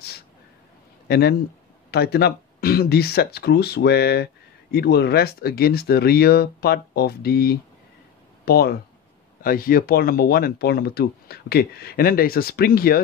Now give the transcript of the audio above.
And then tighten up these set screws where it will rest against the rear part of the pawl. Here, pawl number 1 and pawl number 2. Okay, and then there is a spring here.